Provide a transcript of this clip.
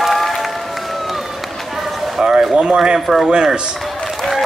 All right, one more hand for our winners.